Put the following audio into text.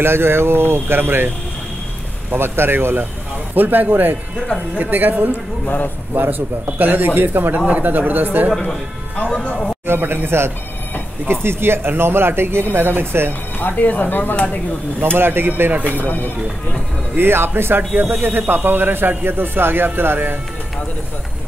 जो है वो गर्म रहे, भभकता रहेगा वाला। फुल पैक हो रहा है। कितने का है फुल? 1200 का। अब कलर देखिए इसका मटन का कितना ज़बरदस्त है मटन के साथ। ये किस चीज़ की है? नॉर्मल आटे की है कि मैदा मिक्स है? आटे है सर, नॉर्मल आटे की रोटी। नॉर्मल आटे की, प्लेन आटे की रोटी है। ये आपने स्टार्ट किया था कि ऐसे पापा वगैरह स्टार्ट किया था उससे आगे आप चला रहे हैं?